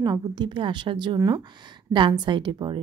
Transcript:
নবদ্বীপে আসার জন্য ডান সাইডে পড়ে।